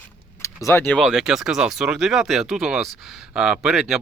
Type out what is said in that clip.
Задній вал, як я сказав, 49-й, а тут у нас передня.